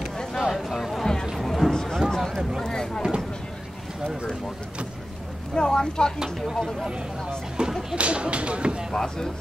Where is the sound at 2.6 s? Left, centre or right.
Left.